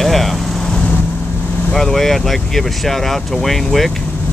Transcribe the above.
Yeah. By the way, I'd like to give a shout out to Wayne Wick.